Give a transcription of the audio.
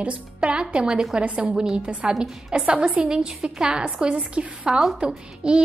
Pra ter uma decoração bonita, sabe? É só você identificar as coisas que faltam e